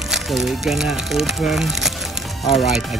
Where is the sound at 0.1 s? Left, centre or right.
Centre.